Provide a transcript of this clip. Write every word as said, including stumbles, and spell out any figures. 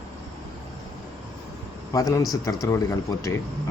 பதினெண் சித்தர் திருவடிகள் போற்றி.